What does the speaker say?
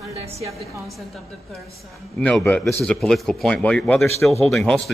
Unless you have the consent of the person. No, but this is a political point. While they're still holding hostage.